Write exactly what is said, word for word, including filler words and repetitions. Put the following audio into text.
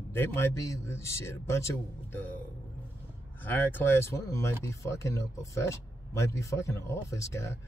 They might be, shit, a bunch of the higher class women might be fucking a professional, might be fucking an office guy.